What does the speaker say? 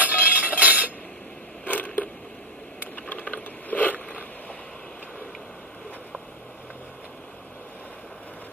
(no speech)